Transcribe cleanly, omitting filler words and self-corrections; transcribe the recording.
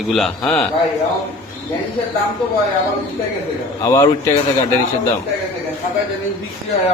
এগুলা। হ্যাঁ। ভাই, এখন ড্যানিশের দাম তো ভাই আবার উঠে গেছে। আবার উঠতে গেছে ড্যানিশের দাম। উঠে গেছে, সাদা ড্যানিশ বিক্রি হয়।